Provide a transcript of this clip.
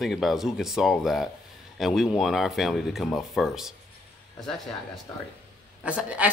Think about is who can solve that, and we want our family to come up first. That's actually how I got started. That's